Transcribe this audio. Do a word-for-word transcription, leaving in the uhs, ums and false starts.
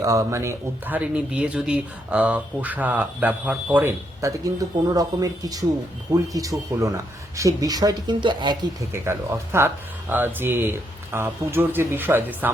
মানে উদ্ধারিণী দিয়ে যদি কোষা ব্যবহার করেন, তাতে কিন্তু কোনো রকমের কিছু ভুল কিছু হলো না, সে বিষয়টি কিন্তু একই থেকে গেল। অর্থাৎ যে পুজোর যে বিষয়, যে।